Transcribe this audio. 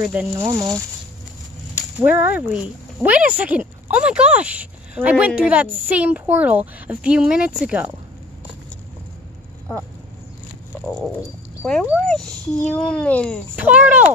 Than normal. Where are we? Wait a second! Oh my gosh! I went through that same portal a few minutes ago. Where were humans? Portal!